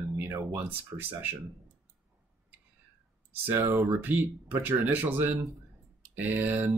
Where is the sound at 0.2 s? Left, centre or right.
Right.